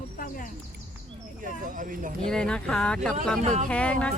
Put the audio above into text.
นี่เลยนะคะกับปลาหมึกแห้งนะ